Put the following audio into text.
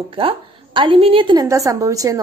നോക്കുക, അലുമിനിയത്തിന് എന്താ സംഭവിച്ചതെന്ന്.